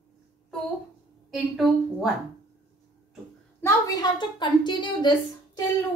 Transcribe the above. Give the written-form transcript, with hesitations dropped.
2 into 1, 2. Now we have to continue this till